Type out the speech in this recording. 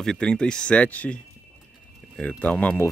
9h37, tá uma